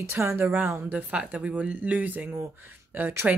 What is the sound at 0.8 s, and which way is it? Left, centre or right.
Speech, right.